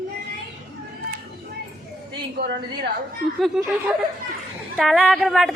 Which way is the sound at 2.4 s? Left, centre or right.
Right.